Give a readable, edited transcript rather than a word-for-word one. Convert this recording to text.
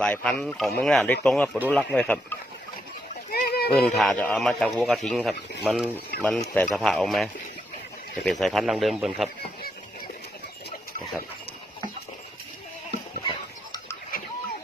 สายพันธุ์ของเมืองน่านโดยตรงครับ อนุรักษ์ไว้ครับ เปิ้นถ้าจะเอามาจากวัวกระทิงครับ มันแปรสภาพออกมา จะเป๋นสายพันธุ์ดั้งเดิมเปิ้นครับ นะครับ นะครับ